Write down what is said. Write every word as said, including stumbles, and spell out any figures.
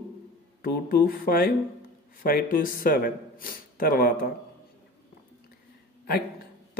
Two two five five two seven. తర్వాత.